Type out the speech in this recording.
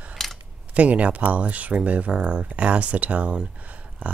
fingernail polish remover or acetone.